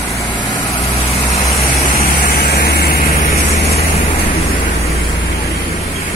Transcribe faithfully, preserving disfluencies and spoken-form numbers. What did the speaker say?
(no speech)